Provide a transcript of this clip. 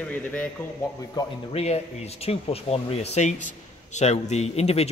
Rear of the vehicle, what we've got in the rear is 2+1 rear seats. So the individual